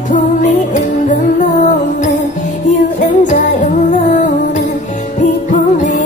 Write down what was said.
Pull me in the moment, you and I alone, and people may.